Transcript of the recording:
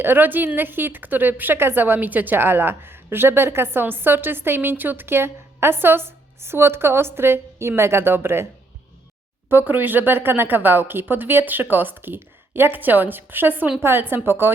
Rodzinny hit, który przekazała mi ciocia Ala. Żeberka są soczyste i mięciutkie, a sos słodko-ostry i mega dobry. Pokrój żeberka na kawałki, po 2-3 kostki. Jak ciąć? Przesuń palcem po